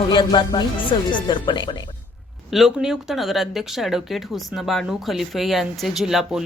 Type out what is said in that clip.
पाहुयात बातमी सविस्तरपणे. लोकनियुक्त नगराध्यक्ष ॲडव्होकेट हुस्नबानू खलिफे यांचे जिल्हा पोलीस.